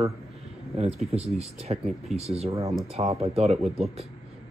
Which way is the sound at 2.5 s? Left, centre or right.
Centre.